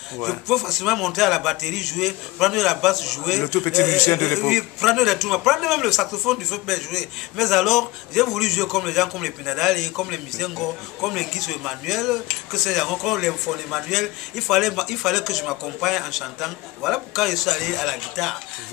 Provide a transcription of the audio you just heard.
Je peux facilement monter à la batterie, jouer, prendre la basse, jouer. Le tout petit musicien de l'époque. Oui, prendre les tours, prendre même le saxophone du feu père jouer. Mais alors, j'ai voulu jouer comme les gens, comme les Pinadali, comme les Misengo, comme les Guiso Emmanuel, que ces gens, comme les Mfon Emmanuel. Il fallait que je m'accompagne en chantant. Voilà pourquoi je suis allé à la guitare.